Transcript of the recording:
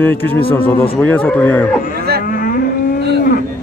200 ming so'm savdosi bo'lgan, sotilgan yo'q.